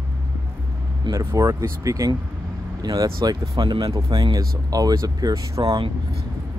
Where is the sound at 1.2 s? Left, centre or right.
Right.